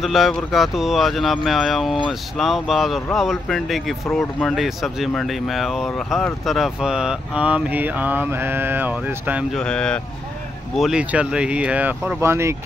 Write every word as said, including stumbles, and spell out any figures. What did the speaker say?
वबरकातुहू। आज जनाब मैं आया हूँ इस्लामाबाद और रावलपिंडी की फ्रूट मंडी, सब्ज़ी मंडी में, और हर तरफ आम ही आम है। और इस टाइम जो है बोली चल रही है कुर्बानी।